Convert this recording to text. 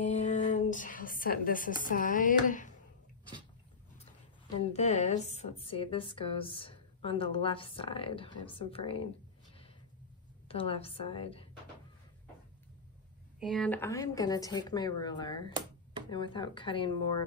And I'll set this aside. And this, let's see, this goes on the left side. I have some fraying. The left side. And I'm gonna take my ruler, and without cutting more